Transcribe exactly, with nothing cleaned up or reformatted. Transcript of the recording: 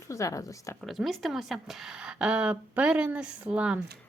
Зараз ось так розмістимося. Е, перенесла.